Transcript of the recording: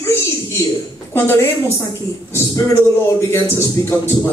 Read here, Cuando leemos aquí, the Spirit of the Lord began to speak unto my